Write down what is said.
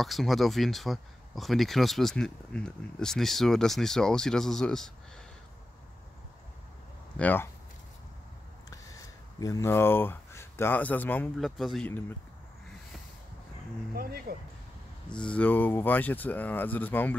Wachstum hat auf jeden Fall. Auch wenn die Knospe ist nicht so, das nicht so aussieht, dass es so ist. Ja. Genau. Da ist das Marmorblatt, was ich in dem... So, wo war ich jetzt? Also das Marmorblatt.